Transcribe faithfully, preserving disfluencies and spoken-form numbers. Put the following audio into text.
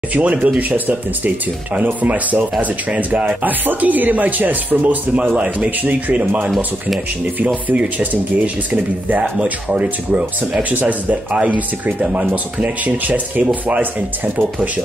If you want to build your chest up, then stay tuned. I know for myself, as a trans guy, I fucking hated my chest for most of my life. Make sure that you create a mind-muscle connection. If you don't feel your chest engaged, it's gonna be that much harder to grow. Some exercises that I use to create that mind-muscle connection: chest cable flies and tempo push-ups.